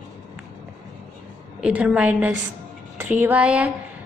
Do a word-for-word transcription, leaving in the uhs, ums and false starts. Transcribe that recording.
इधर minus three Y है।